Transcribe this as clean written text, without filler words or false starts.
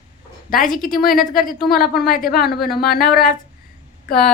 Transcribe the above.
दाजी किती मेहनत करते तुम्हाला पण माहिती आहे भावना बहिण. मानावर आज.